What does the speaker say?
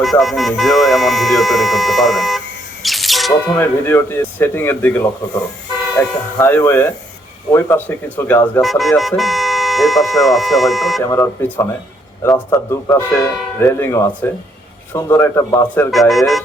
হয়তো আপনি নিজেও এমন ভিডিও তৈরি করতে পারবেন। প্রথমে ভিডিওটি সেটিং এর দিকে লক্ষ্য করুন। একটা হাইওয়ে, ওই পাশে কিছু গাছগাছালি আছে, এই পাশেও আছে হয়তো ক্যামেরার পিছনে। রাস্তার দুপাশে রেলিংও আছে। সুন্দর একটা বাসের গায়ে।